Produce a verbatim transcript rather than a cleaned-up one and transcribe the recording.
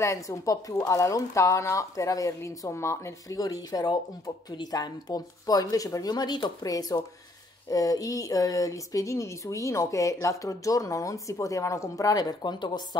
Un po' più alla lontana per averli insomma nel frigorifero un po' più di tempo. Poi invece per mio marito ho preso eh, i, eh, gli spiedini di suino che l'altro giorno non si potevano comprare per quanto costavano.